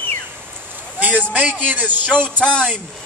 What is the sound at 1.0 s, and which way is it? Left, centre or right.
A man's voice, right.